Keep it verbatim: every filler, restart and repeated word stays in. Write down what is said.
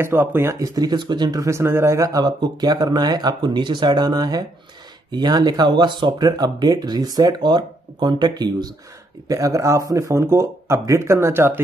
तो आपको यहाँ इस तरीके से कुछ इंटरफेस नजर आएगा। अब आपको क्या करना है, आपको नीचे साइड आना है, यहाँ लिखा होगा software update, reset और कॉन्टैक्ट यूज। अगर आप अपने फोन को अपडेट करना चाहते